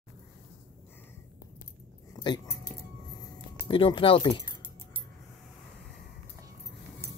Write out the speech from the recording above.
Hey, what are you doing, Penelope?